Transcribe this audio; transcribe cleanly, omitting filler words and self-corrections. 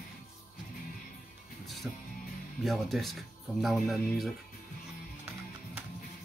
It's just a yellow disc from Now and Then Music.